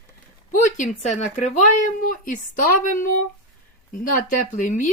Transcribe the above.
Потім це накриваємо і ставимо на тепле місце.